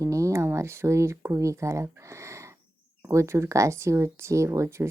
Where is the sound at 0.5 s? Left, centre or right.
Right.